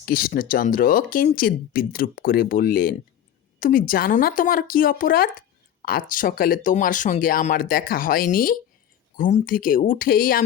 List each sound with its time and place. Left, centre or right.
0.0 s speech: left